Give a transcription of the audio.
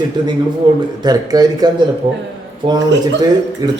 നിങ്ങൾ ഫോൺ തിരക്കായിരിക്കാം ചിലപ്പോൾ, ഫോൺ വിളിച്ചിട്ട് എടുത്തു.